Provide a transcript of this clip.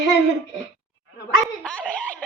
अरे.